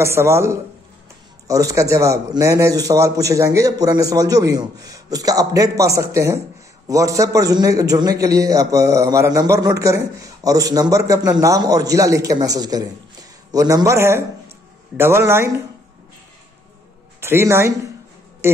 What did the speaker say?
सवाल और उसका जवाब, नए नए जो सवाल पूछे जाएंगे या पुराने सवाल जो भी हों उसका अपडेट पा सकते हैं। व्हाट्सएप पर जुड़ने के लिए आप हमारा नंबर नोट करें और उस नंबर पे अपना नाम और जिला लिख के मैसेज करें। वो नंबर है 9939।